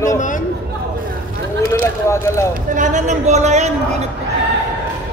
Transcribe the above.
Naman. Yung ulo lang gumagalaw. Kasalanan ng bola yan, hindi nagpipigil.